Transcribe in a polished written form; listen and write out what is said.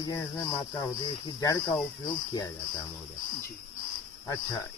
इसमें मात्रा होती है, इसकी जड़ का उपयोग किया जाता है महोदय। जी। अच्छा।